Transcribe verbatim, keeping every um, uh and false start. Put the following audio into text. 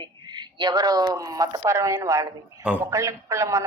ఎవరు మతపరమైన వాళ్ళవి. అవును. ఒకళ్ళకొకళ్ళు మనం.